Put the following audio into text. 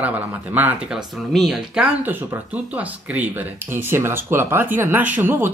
La matematica, l'astronomia, il canto e soprattutto a scrivere. E insieme alla scuola palatina nasce un nuovo